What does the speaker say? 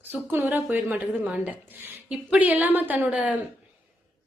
சுக்கு நூறா போயிட மாட்டேங்குது மண்டை. இப்படி எல்லாமே தன்னோட.